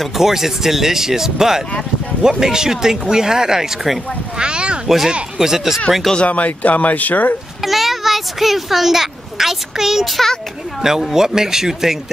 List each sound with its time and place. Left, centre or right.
0.1 s speech: centre
4.4 s a sound: right
4.8 s speech: centre
6.1 s speech: left
7.6 s a child's voice: centre